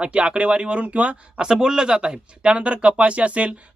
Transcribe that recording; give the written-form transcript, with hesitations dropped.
की आकडेवारीवरून किंवा असं बोललं जात आहे. त्यानंतर कपाशी असेल.